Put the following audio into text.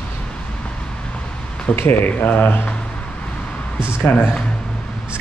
Okay, this is kind of